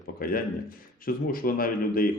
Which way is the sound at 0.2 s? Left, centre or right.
Left.